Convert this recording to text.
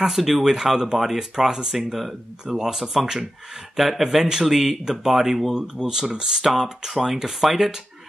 Has to do with how the body is processing the loss of function, that eventually the body will sort of stop trying to fight it.